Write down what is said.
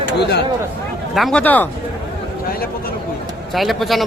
দাম কত? চাইলে 95।